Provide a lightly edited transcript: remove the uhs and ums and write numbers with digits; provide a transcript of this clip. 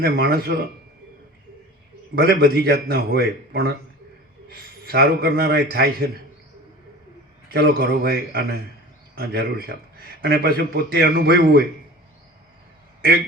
અને માણસો ભલે બધી જાતના હોય, પણ સારું કરનારા થાય છે ને. ચલો કરો ભાઈ, આને આ જરૂર છે. અને પાછું પોતે અનુભવ્યું હોય. એક.